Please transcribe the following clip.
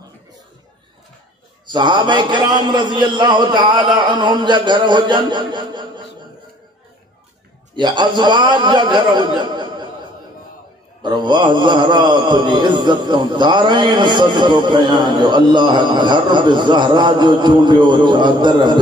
صحابه ڪرام رضي الله تعالي عنهم جا گهر هجن يا ازواج جا گهر هجن، پر واه زهرا تنهنجي عزت تون دارين صدقو ڪيان جو الله گهر به زهرا جو چونڊيو، چادر به۔